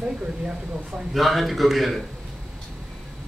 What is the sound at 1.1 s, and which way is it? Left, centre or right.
Speech, centre.